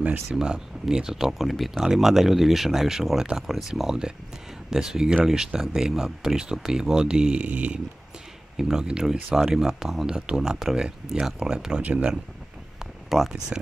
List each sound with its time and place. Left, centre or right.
0.4 s speech: centre
8.5 s speech: centre
11.8 s speech: right
12.7 s a sound: centre